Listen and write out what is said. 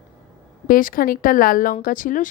বেশ খানিকটা লাল লঙ্কা ছিল।